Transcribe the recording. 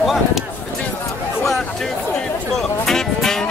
1, 2, 1, 2, 3, 4.